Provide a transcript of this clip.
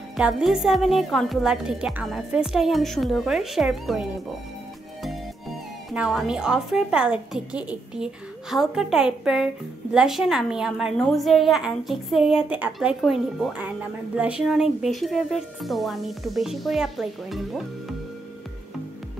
W7 এর controller থেকে আমার ফেসটাকে আমি সুন্দর করে শেপ করে নেব। নাও আমি অফের প্যালেট থেকে একটি হালকা টাইপের ব্লাশন আমি আমার nose area and chicks এরিয়াতে অ্যাপ্লাই করে নিব। অ্যান্ড আমার ব্লাশন অনেক বেশি ফেভারিট, তো আমি একটু বেশি করে অ্যাপ্লাই করে নিব।